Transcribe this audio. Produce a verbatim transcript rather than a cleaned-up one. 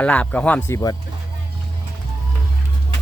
ลาบกับห้อมสีเบิด